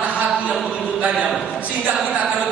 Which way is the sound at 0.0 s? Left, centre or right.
Right.